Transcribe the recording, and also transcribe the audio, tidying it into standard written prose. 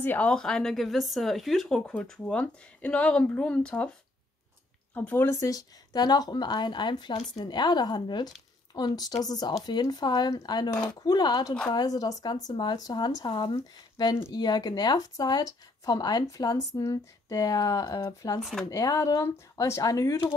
Sie auch eine gewisse Hydrokultur in eurem Blumentopf, obwohl es sich dennoch um ein Einpflanzen in Erde handelt. Und das ist auf jeden Fall eine coole Art und Weise, das Ganze mal zu handhaben, wenn ihr genervt seid vom Einpflanzen der Pflanzen in Erde, euch eine